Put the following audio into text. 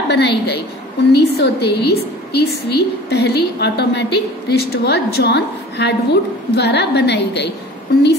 बनाई गई। 1923 ईस्वी पहली automatic wrist watch John Hardwood द्वारा बनाई गई।